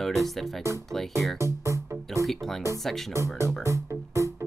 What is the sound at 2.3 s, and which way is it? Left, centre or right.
Speech, centre.